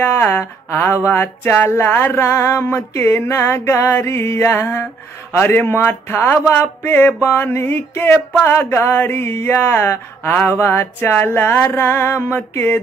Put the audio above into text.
आवा चला राम के नगरिया। अरे माथावा पे बानी के पगड़िया, आवा चला राम के।